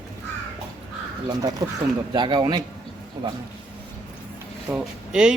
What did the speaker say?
উলানটা খুব সুন্দর, জায়গা অনেক উলান। তো এই।